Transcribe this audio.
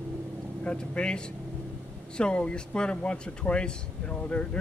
at the base. So you split them once or twice, you know, they're